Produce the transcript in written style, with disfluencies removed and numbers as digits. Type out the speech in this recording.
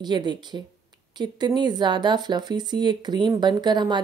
ये देखिए कितनी ज़्यादा फ्लफी सी ये क्रीम बनकर हमारी।